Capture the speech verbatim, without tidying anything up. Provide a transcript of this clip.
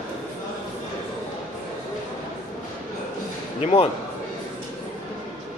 Дімон.